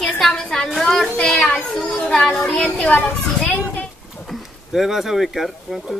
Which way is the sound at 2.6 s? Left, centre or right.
Centre.